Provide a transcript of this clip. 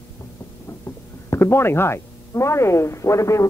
Good morning. Hi. Morning. Would it be